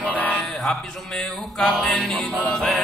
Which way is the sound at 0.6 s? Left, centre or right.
Centre.